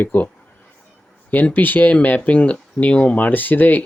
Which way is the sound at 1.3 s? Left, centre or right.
Left.